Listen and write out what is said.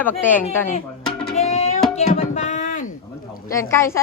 บักแตงตัวนี้ แจ่ว แจ่วบ้านๆ แกงไก่ใส่